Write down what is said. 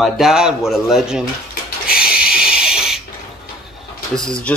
My dad, what a legend. This is just